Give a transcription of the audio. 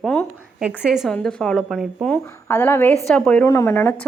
Exercise வந்து follow பண்ணியிருப்போம். அதெல்லாம் வேஸ்ட்டாக போயிடும் நம்ம நினச்ச.